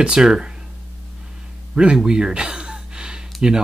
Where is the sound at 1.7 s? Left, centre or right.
Right.